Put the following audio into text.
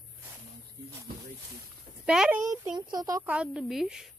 Uns 15 dias vai ter. Espera aí, tem que soltar o caldo do bicho.